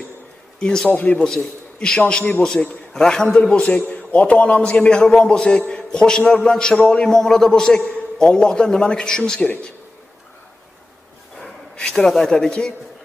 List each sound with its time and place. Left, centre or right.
0.6 s a man's voice: centre
3.5 s a man's voice: left
11.7 s a sound: centre
12.0 s a man's voice: centre